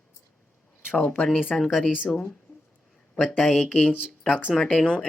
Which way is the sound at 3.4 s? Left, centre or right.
Centre.